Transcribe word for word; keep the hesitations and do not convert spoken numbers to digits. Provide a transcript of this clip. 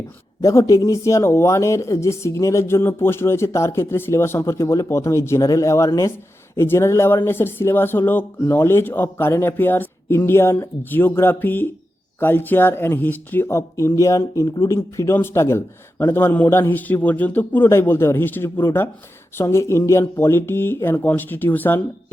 দেখো, টেকনিশিয়ান ওয়ানের যে সিগন্যালের জন্য পোস্ট রয়েছে, তার ক্ষেত্রে সিলেবাস সম্পর্কে বলে প্রথমে জেনারেল অ্যাওয়ারনেস। এই জেনারেল অ্যাওয়ারনেসের সিলেবাস হলো knowledge of current affairs, Indian geography, culture and history of Indian, including freedom struggle, মানে তোমার মডার্ন হিস্ট্রি পর্যন্ত পুরোটাই বলতে পারে, হিস্ট্রি পুরোটা, সঙ্গে Indian polity and constitution.